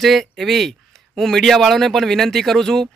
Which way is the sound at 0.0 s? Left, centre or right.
Centre.